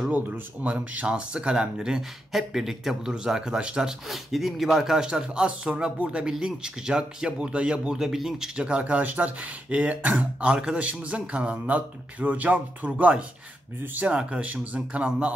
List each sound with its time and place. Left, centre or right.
0.1 s speech: right
4.1 s speech: centre; by 15.3 s right